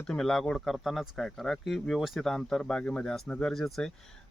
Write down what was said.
तुम्ही लागवड करतानाच काय करा की व्यवस्थित अंतर बागेमध्ये असणं गरजेचं आहे.